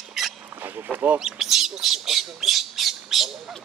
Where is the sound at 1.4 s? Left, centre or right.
Centre.